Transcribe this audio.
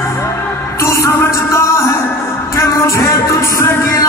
तू समझता है कि मुझे तुझसे गिला।